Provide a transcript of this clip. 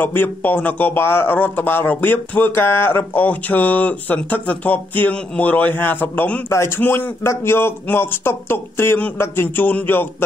របៀបប៉ុស្តិ៍នគរបាលរដ្ឋបាលរបៀបធ្វើការរឹបអូសឈើសន្ធឹកសន្ធាប់ជាង150ដុំដែលឈ្មួញដឹកយកមកស្តុកទុកត្រៀមដឹកជញ្ជូនយក។